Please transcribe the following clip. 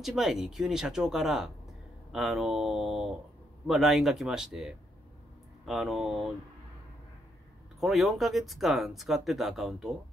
日前に急に社長から、まあ、LINE が来まして、この4ヶ月間使ってたアカウント、